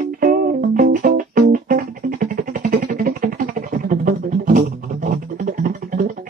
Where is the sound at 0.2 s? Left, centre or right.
Right.